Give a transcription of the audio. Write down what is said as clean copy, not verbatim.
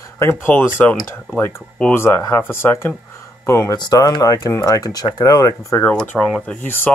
I can pull this out in like, what was that, half a second? Boom, it's done. I can check it out. I can figure out what's wrong with it. He saw.